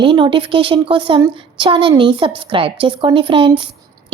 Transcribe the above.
Notification కోసం ఛానల్ని subscribe చేసుకోండి ఫ్రెండ్స్.